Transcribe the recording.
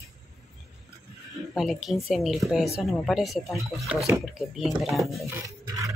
Vale 15.000 pesos. No me parece tan costosa porque es bien grande.